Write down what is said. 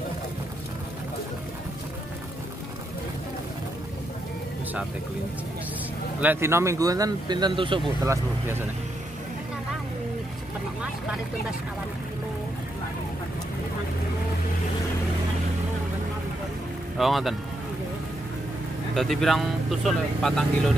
Sate kelinci. Lek dina Minggu enten pinten tusuk, Bu, telas, Bu, biasanya? Nggak tahu, sepenuh Mas, paling tumbas kawan kilo, 5 kilo, 5 kilo. Oh, ngoten. Dadi pirang tusuk lek 4 kilo?